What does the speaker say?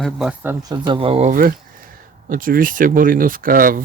Chyba stan przedzawałowy. Oczywiście Murinuska.